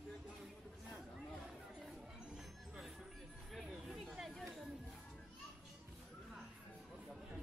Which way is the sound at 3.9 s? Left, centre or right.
Centre.